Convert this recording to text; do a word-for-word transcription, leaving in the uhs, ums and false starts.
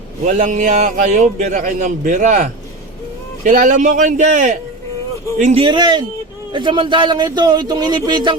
Walang niya kayo, bira kayo ng bira. Kilala mo ko hindi? Hindi rin. Eh samantalang ito, itong inipitan.